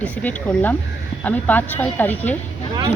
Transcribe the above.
Participate করলাম। আমি 5-6 তারিখে।